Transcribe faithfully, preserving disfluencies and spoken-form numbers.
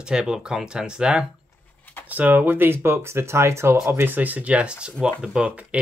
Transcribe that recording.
The table of contents there. So with these books, the title obviously suggests what the book